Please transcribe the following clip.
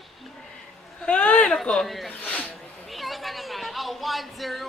Ay, nako. Oh, 1-0.